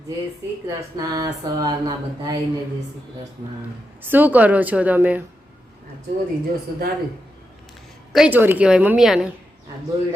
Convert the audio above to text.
જય શ્રી કૃષ્ણ. સવારના બધાયને જય શ્રી કૃષ્ણ. શું કરો છો તમે? આ ચોરી જો સુધારી. કઈ ચોરી કહેવાય મમ્મી આને? આ દોયડા.